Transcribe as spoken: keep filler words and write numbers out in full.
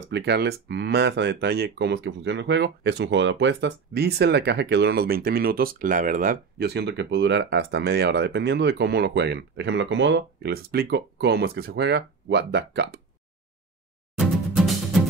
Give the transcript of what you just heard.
Explicarles más a detalle cómo es que funciona el juego. Es un juego de apuestas. Dice la caja que dura unos veinte minutos. La verdad, yo siento que puede durar hasta media hora, dependiendo de cómo lo jueguen. Déjenme lo acomodo y les explico cómo es que se juega What the Cup.